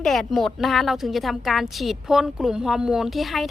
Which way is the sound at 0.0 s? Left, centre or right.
Centre.